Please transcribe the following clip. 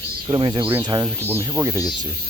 그러면 이제 우리는 자연스럽게 몸이 회복이 되겠지.